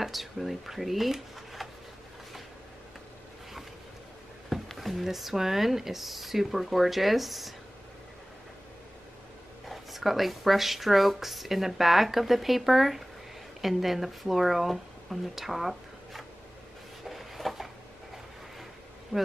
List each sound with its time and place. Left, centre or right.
0.0 s speech: centre
4.7 s speech: centre
9.7 s speech: centre
17.1 s a sound: centre
19.1 s speech: left